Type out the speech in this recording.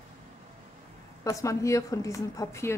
Was man hier von diesem Papier